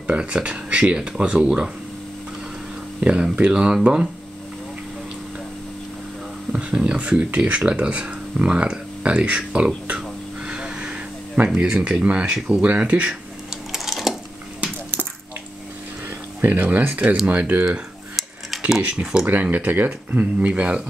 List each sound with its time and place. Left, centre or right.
0.0 s speech: right
3.0 s a sound: centre
3.4 s speech: right
6.5 s speech: right
9.8 s a sound: centre
12.4 s speech: right
13.7 s sewing machine: centre
16.3 s speech: right
18.8 s speech: right
19.4 s speech: right